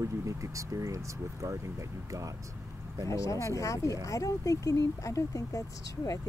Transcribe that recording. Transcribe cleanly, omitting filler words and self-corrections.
Unique experience with gardening that you got that no one else was able to get? I don't think that's true. I think.